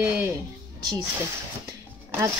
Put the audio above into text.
Chiste.